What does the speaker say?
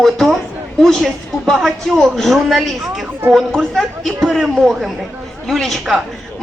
Участь у багатьох журналістських конкурсах і перемогами. Юлічка.